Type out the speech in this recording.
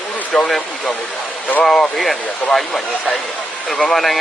ဥတုပြောင်းလဲမှုကြောင့်မို့ သဘာဝဘေးအန္တရာယ် ကမ္ဘာကြီးမှာ ရင်ဆိုင်နေရတယ်။ အဲ့တော့ ဗမာနိုင်ငံ